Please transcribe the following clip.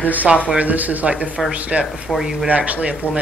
The software, this is like the first step before you would actually implement.